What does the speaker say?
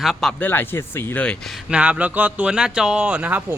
ครับปรับได้หลายเฉดสีเลยนะครับแล้วก็ตัวหน้าจอนะครับผม